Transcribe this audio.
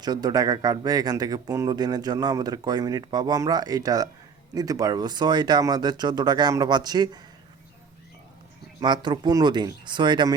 14 টাকা কাটবে। এখান থেকে 15 দিনের জন্য আমাদের কয় মিনিট পাবো আমরা এটা নিতে পারবো। সো এটা আমাদের 14 টাকায় আমরা পাচ্ছি মাত্র 15 দিন। সো এটা।